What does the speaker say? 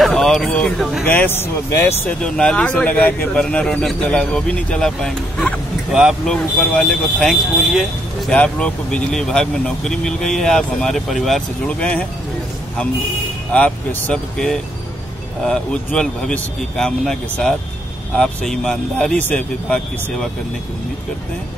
और वो गैस से जो नाली से लगा के बर्नर वर्नर चला, वो भी नहीं चला पाएंगे। तो आप लोग ऊपर वाले को thanks बोलिए कि आप लोगों को बिजली विभाग में नौकरी मिल गई है, आप हमारे परिवार से जुड़ गए हैं। हम आपके सबके उज्जवल भविष्य की कामना के साथ आपसे ईमानदारी से विभाग की सेवा करने की उम्मीद करते हैं।